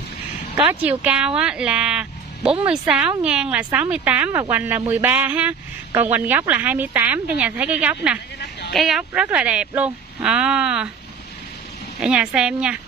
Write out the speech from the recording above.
Có chiều cao á, là 46, ngang là 68 và hoành là 13 ha. Còn hoành gốc là 28. Cả nhà thấy cái gốc nè, cái gốc rất là đẹp luôn. Cả nhà xem nha.